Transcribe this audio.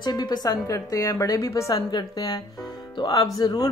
बच्चे भी पसंद करते हैं, बड़े भी पसंद करते हैं, तो आप ज़रूर।